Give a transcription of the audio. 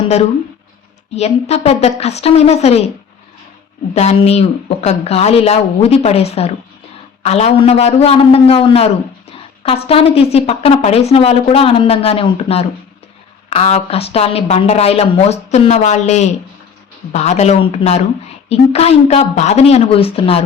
కొందరు ఎంత పెద్ద కష్టమైనా సరే దాన్ని ఒక గాలిలా ఊది పడేస్తారు. అలా ఉన్నవారు ఆనందంగా ఉన్నారు. కష్టాన్ని తీసి పక్కన పడేసిన వాళ్ళు కూడా ఆనందంగానే ఉంటున్నారు. ఆ కష్టాల్ని బండరాయిలా మోస్తున్న వాళ్ళే బాధలో ఉంటున్నారు. ఇంకా ఇంకా బాధని అనుభవిస్తున్నారు.